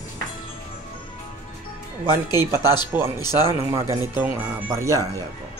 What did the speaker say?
1K pataas po ang isa ng mga ganitong barya. Ayan po.